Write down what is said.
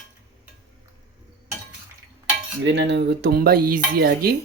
ಇದನ್ನು ನೀವು ತುಂಬ ಈಸಿಯಾಗಿ.